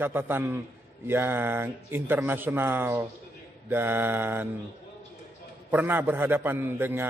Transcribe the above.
Catatan yang internasional dan pernah berhadapan dengan.